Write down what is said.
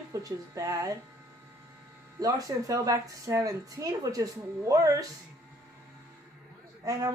Which is bad. Larson fell back to 17th, which is worse. And I'm